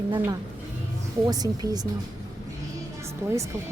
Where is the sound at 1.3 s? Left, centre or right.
Centre.